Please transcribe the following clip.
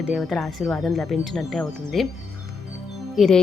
దేవతల ఆశీర్వాదం లభించినట్టే అవుతుంది. ఈ.